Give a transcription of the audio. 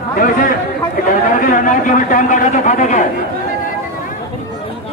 जब इसे डर डर के लड़ना है, केवल टाइम काटा तो फायदा क्या है?